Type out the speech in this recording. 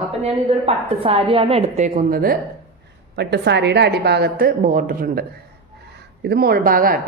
അപ്പം ഞാനിതൊരു പട്ടുസാരിയാണ് എടുത്തേക്കുന്നത്. പട്ടുസാരിയുടെ അടിഭാഗത്ത് ബോർഡർ ഉണ്ട്. ഇത് മോൾഭാഗമാണ്.